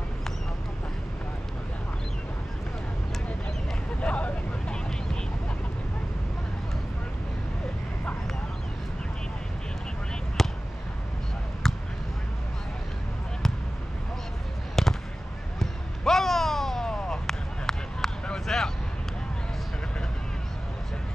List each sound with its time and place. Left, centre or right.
4.0 s vehicle: left
10.4 s basketball bounce: centre
11.6 s basketball bounce: centre
14.8 s fireworks: centre
15.6 s a sound: centre